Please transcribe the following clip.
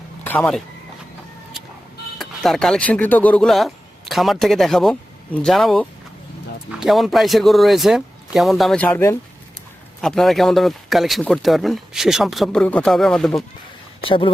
খামারে। তার কালেকশনকৃত গরুগুলা খামার থেকে দেখাবো, জানাবো কেমন প্রাইসের গরু রয়েছে, কেমন দামে ছাড়বেন, আপনারা কেমন দামে কালেকশন করতে পারবেন, সে সব সম্পর্কে কথা হবে আমাদের সাইফুল।